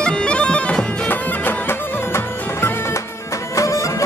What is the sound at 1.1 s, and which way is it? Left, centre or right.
Music, left.